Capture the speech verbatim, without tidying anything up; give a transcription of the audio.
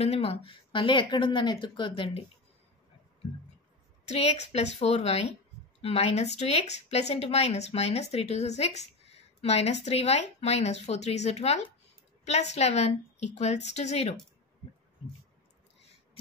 ఉంది మా మళ్ళీ ఎక్కడుందని ఎత్తుక్కోద్దండి. Three x plus four y minus two x plus into minus minus three two six minus three y minus four three twelve plus eleven equals to zero.